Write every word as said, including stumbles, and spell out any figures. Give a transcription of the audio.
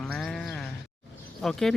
มา โอเค.